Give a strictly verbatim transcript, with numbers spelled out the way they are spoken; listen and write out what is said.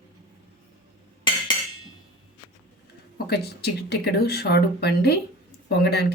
ఒక చిటికెడు షాడుప్పు అండి పొంగడానికి.